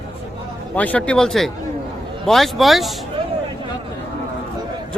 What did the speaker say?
65 বলছে। বয়স বয়স?